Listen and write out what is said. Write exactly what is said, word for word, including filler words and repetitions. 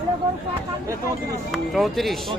চৌত্রিশ।